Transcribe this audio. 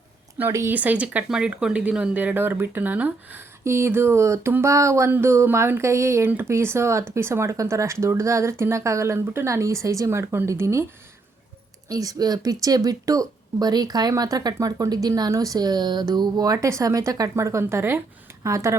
ನೋಡಿ, ಈ ಸೈಜಿಗೆ ಕಟ್ ಮಾಡಿ ಇಟ್ಕೊಂಡಿದ್ದೀನಿ 1-2 ಅವರ್ ಬಿಟ್ಟು ನಾನು. ಇದು ತುಂಬ ಒಂದು ಮಾವಿನಕಾಯಿ 8 ಪೀಸು 10 ಪೀಸು ಮಾಡ್ಕೊತಾರೆ. ಅಷ್ಟು ದೊಡ್ಡದಾದರೆ ತಿನ್ನೋಕ್ಕಾಗಲ್ಲ ಅಂದ್ಬಿಟ್ಟು ನಾನು ಈ ಸೈಜಿಗೆ ಮಾಡ್ಕೊಂಡಿದ್ದೀನಿ. ಈ ಪಿಚ್ಚೆ ಬಿಟ್ಟು ಬರೀ ಕಾಯಿ ಮಾತ್ರ ಕಟ್ ಮಾಡ್ಕೊಂಡಿದ್ದೀನಿ ನಾನು. ಅದು ವಾಟೆ ಸಮೇತ ಕಟ್ ಮಾಡ್ಕೊತಾರೆ, ಆ ಥರ.